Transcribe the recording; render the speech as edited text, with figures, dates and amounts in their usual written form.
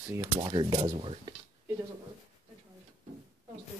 See if water does work. It doesn't work. I tried. That was good.